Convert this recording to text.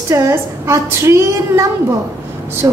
Are 3 in number. So